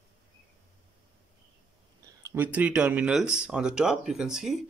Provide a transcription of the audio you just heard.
With three terminals on the top, you can see.